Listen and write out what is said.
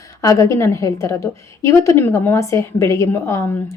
ಹಾಗಾಗಿ ನಾನು ಹೇಳ್ತಾ ಇರೋದು, ಇವತ್ತು ನಿಮ್ಗೆ ಅಮಾವಾಸ್ಯೆ ಬೆಳಿಗ್ಗೆ.